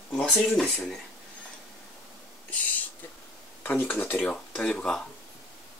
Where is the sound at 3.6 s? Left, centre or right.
Left.